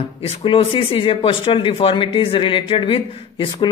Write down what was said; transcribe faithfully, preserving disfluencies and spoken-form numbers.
Scoliosis is a postural deformity is related with.